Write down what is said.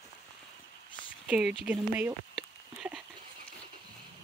Scared you're gonna melt.